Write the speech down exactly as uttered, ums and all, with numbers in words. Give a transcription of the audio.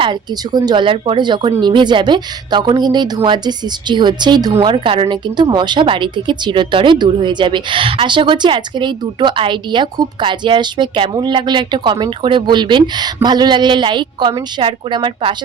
আর কিছুক্ষণ জ্বলার পরে যখন নিভে যাবে তখন কিন্তু এই ধোঁয়ার যে সৃষ্টি হচ্ছে, এই ধোঁয়ার কারণে কিন্তু মশা বাড়ি থেকে চিরতরে দূর হয়ে যাবে। আশা করছি আজকের এই দুটো আইডিয়া খুব কাজে আসবে। কেমন লাগলো একটা কমেন্ট করে বলবেন, ভালো লাগলে like, comment, share করে আমার পাশে।